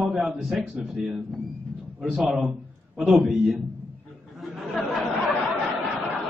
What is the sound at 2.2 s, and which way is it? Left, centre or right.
A man's voice, centre.